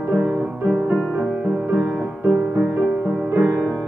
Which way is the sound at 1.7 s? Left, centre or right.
Right.